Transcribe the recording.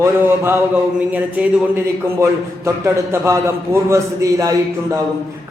ഓരോ ഭാഗവും ഇങ്ങനെ ചെയ്തുകൊണ്ടിരിക്കുമ്പോൾ തൊട്ടടുത്ത ഭാഗം പൂർവ്വസ്ഥിതിയിലായിട്ടുണ്ടാകും.